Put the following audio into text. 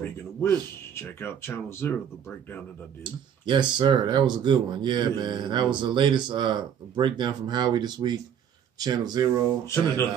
Speaking of which, check out Channel Zero, the breakdown that I did. Yes, sir. That was a good one. Yeah, man. That was the latest breakdown from Howie this week. Channel Zero. Should have done.